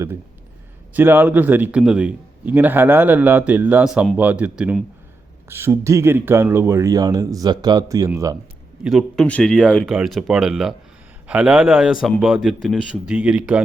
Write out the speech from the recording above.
ചില ആളുകൾ ധരിക്കുന്നത് ഇങ്ങനെ ഹലാലല്ലാത്ത എല്ലാ സമ്പാദ്യത്തിനും ശുദ്ധീകരിക്കാനുള്ള വഴിയാണ് സക്കാത്ത് എന്നതാണ്. ഇതൊട്ടും ശരിയായൊരു കാഴ്ചപ്പാടല്ല. ഹലാലായ സമ്പാദ്യത്തിന് ശുദ്ധീകരിക്കാൻ.